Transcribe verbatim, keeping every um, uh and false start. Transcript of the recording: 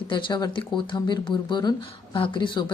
त्याच्यावरती कोथिंबीर भुरभुरून भाकरीसोबत.